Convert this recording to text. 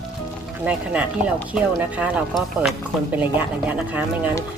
ในขณะที่เราเคี่ยวนะคะ เราก็เปิดคนเป็นระยะระยะนะคะ ไม่งั้น